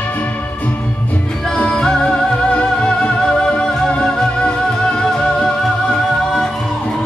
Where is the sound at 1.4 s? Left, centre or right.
Centre.